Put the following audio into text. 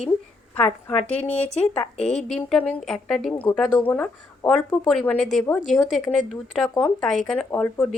ফাটিয়ে নিয়েছি। তা এই ডিমটা আমি একটা ডিম গোটা দেবো না, অল্প পরিমাণে দেবো, যেহেতু এখানে দুধটা কম তাই এখানে অল্প।